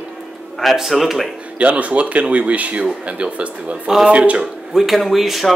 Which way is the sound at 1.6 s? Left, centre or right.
Right.